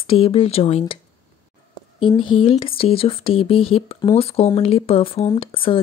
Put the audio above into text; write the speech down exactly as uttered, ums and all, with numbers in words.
Stable joint. In healed stage of T B hip, most commonly performed surgery.